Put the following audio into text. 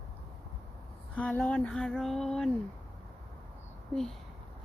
ฮารอนฮารอน นี่